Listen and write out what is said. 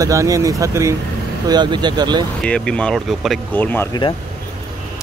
लगानी है निसा क्रीम, तो ये आप भी चेक कर लें। ये अभी माल रोड के ऊपर एक गोल मार्केट है।